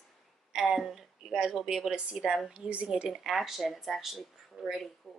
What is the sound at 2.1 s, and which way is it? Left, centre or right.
Speech, centre.